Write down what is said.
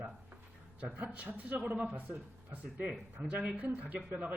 자, 차트적으로만 봤을 때 당장에 큰 가격 변화가